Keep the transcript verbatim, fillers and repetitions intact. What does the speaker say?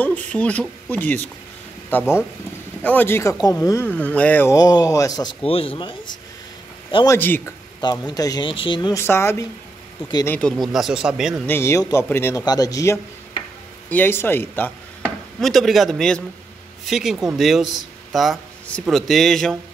Não sujo o disco, tá bom? É uma dica comum, não é ó, essas coisas, mas é uma dica, tá? Muita gente não sabe, porque nem todo mundo nasceu sabendo, nem eu tô aprendendo cada dia. E é isso aí, tá? Muito obrigado mesmo. Fiquem com Deus, tá? Se protejam.